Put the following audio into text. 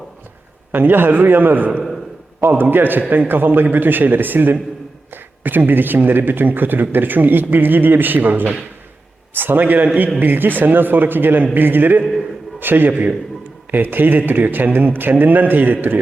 Yani ya herru ya merru. Aldım gerçekten kafamdaki bütün şeyleri sildim. Bütün birikimleri, bütün kötülükleri. Çünkü ilk bilgi diye bir şey var hocam. Sana gelen ilk bilgi senden sonraki gelen bilgileri şey yapıyor. Teyit ettiriyor. Kendinden teyit ettiriyor.